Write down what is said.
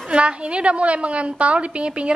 Nah, ini udah mulai mengental di pinggir-pinggir.